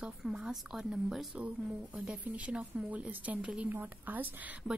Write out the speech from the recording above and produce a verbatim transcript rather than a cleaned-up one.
Of mass or number. So mo- definition of mole is generally not asked, but.